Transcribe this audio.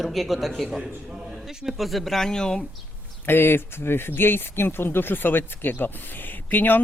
Drugiego takiego. Jesteśmy po zebraniu w Wiejskim Funduszu Sołeckiego. Pieniądze.